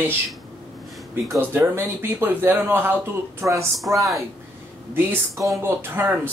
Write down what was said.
Because there are many people, if they don't know how to transcribe these Kongo terms